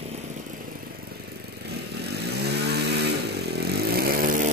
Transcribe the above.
(no speech)